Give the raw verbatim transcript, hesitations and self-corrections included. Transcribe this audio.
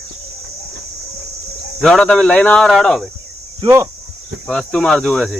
જોડો, તમે લઈને આવો રાડો હવે. જો. વસ્તુ માર જોવે છે.